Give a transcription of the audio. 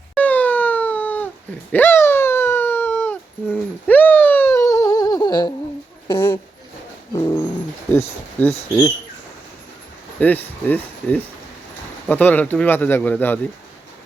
ইস ইস ইস ইস ইস ইস, কত বড় টুপি মাথায় যা করে দেখো দি।